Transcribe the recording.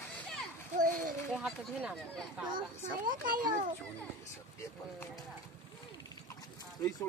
হাতে ধুয়ে না। সব। এই।